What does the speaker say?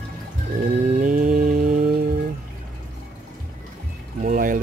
Ini mulai.